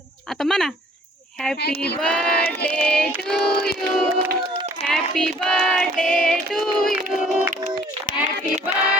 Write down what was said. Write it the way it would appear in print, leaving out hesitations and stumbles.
आता म्हणा, happy birthday to you, happy birthday to you, happy.